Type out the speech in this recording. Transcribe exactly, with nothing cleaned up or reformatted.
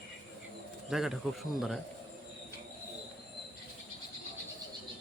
জায়গাটা খুব সুন্দর, হ্যাঁ।